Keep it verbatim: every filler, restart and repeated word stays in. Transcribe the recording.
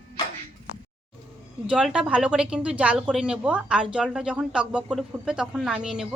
জলটা ভালো করে কিন্তু জাল করে নেব, আর জলটা যখন টকবক করে ফুটবে তখন নামিয়ে নেব।